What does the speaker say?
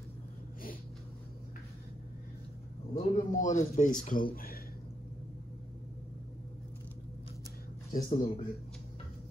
A little bit more of this base coat. Just a little bit.